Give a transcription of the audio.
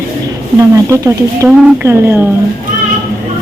No mas twb tso coob coob kawg li os.